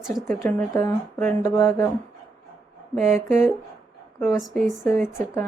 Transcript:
എടുത്തിട്ടുണ്ട് കേട്ടോ. ഫ്രണ്ട് ഭാഗം, back cross piece വെച്ചിട്ടാണ്.